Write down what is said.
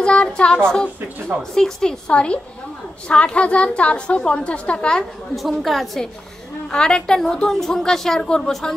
460, sorry, 60,450 টাকার ঝুমকা আছে। আর একটা নতুন ঝুমকা শেয়ার করব।